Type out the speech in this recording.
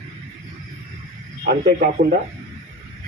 అంతేకాకుండా.